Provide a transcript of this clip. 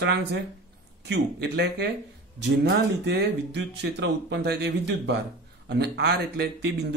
અચળાંક છે. ક્યુ એટલે કે જેના લીધે વિદ્યુત ક્ષેત્ર ઉત્પન્ન થાય તે વિદ્યુત ભાર, અને આર એટલે તે બિંદુ.